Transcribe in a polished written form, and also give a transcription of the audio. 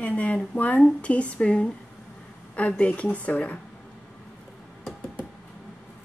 And then 1 teaspoon of baking soda.